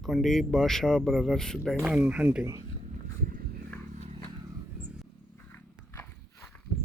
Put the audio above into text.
Kondi Basha brothers diamond hunting.